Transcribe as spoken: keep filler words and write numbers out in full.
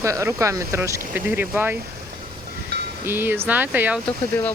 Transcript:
Руками трошки підгрібай. І знаєте, я ото ходила.